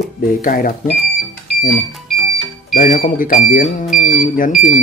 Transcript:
Để cài đặt nhé. Đây này. Đây nó có một cái cảm biến nhấn khi mình.